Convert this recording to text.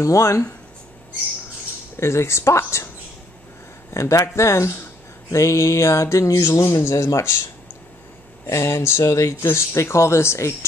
One is a spot, and back then they didn't use lumens as much, and so they call this a